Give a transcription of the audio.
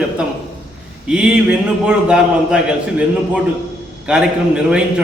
చెప్తాం. ఈ వెన్నుపోటు దారులంతా కలిసి వెన్నుపోటు కార్యక్రమం నిర్వహించడం.